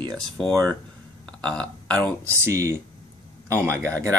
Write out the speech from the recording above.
PS4. I don't see... Oh my god, get